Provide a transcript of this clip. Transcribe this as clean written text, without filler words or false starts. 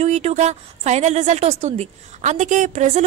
ఇటుగా final result వస్తుంది. అందుకే ప్రజలు.